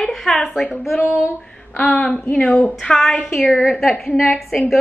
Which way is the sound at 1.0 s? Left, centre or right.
Left.